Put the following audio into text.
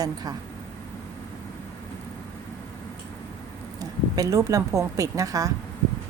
ค่ะ เป็นรูปลำโพงปิดนะคะ